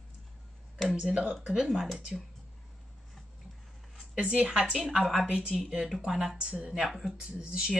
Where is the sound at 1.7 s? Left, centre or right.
Centre.